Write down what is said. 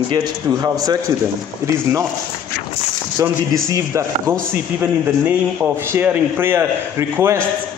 Get to have sex with them. It is not. Don't be deceived that gossip, even in the name of sharing prayer requests,